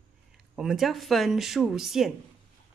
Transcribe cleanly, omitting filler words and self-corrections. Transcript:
我们叫分数线。